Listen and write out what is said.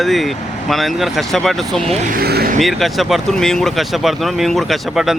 అది మనం ఎందుకంటే కష్టపడిన సొమ్ము, మీరు కష్టపడుతున్నారు, మేము కూడా కష్టపడుతున్నాం. మేము కూడా కష్టపడ్డ.